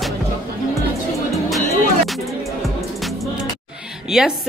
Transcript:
Yes.